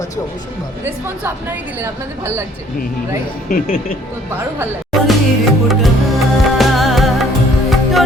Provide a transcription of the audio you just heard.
পাচ্ছি, অবশ্যই ভালো। রেসপন্স আপনারাই দিলেন, আপনাদের ভালো লাগছে, রাইট? তো আরো ভালো লাগছে। রিপোর্টার।